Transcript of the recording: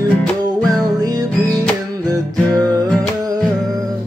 You go and leave me in the dirt.